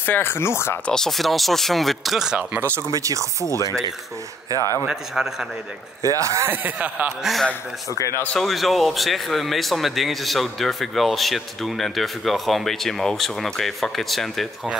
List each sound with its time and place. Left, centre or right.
0.0 s speech: left
0.8 s speech: centre
2.9 s speech: right
4.5 s speech: right
4.8 s a man's voice: centre
6.0 s speech: right
6.5 s speech: right
7.1 s speech: centre